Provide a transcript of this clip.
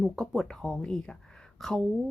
นุกก็ปวดท้องอีกอะเขา